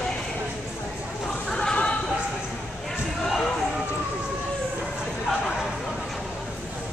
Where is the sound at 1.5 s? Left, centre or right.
Centre.